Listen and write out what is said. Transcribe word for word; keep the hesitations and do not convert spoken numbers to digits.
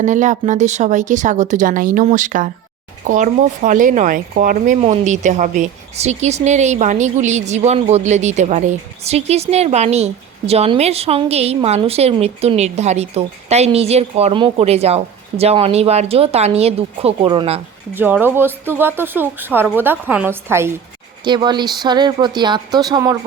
চ্যানেলে আপনাদের সবাইকে স্বাগত জানাই। নমস্কার। কর্ম ফলে নয়, কর্মে মন দিতে হবে। শ্রীকৃষ্ণের এই বাণীগুলি জীবন বদলে দিতে পারে। শ্রীকৃষ্ণের বাণী, জন্মের সঙ্গেই মানুষের মৃত্যু নির্ধারিত, তাই নিজের কর্ম করে যাও, যা অনিবার্য তা নিয়ে দুঃখ করো না। জড়বস্তুগত সুখ সর্বদা ক্ষণস্থায়ী, কেবল ঈশ্বরের প্রতি আত্মসমর্পণ।